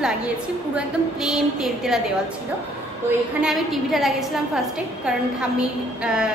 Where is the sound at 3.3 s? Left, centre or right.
Centre.